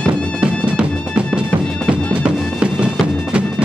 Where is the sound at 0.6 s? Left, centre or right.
Right.